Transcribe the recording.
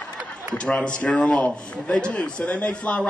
We try to scare them off. They do, so they may fly right.